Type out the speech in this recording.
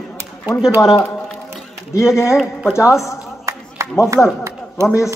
उनके द्वारा दिए गए हैं 50 मफलर रमेश।